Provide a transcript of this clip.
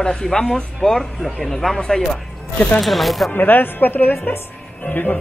Ahora sí, vamos por lo que nos vamos a llevar. ¿Qué tal, hermanito? ¿Me das 4 de estas? Sí.